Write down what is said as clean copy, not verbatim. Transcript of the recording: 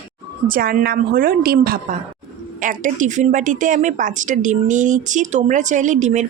যার নাম হলো ডিম ভাপা। একটা টিফিন বাটিতে আমি 5টা ডিম নিয়ে নিচ্ছি। তোমরা চাইলে ডিমের